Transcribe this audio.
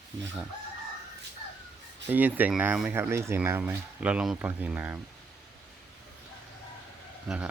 นะครับ ได้ยินเสียงน้ำไหมครับ ได้ยินเสียงน้ำไหมเราลองมาฟังเสียงน้ำ นะครับ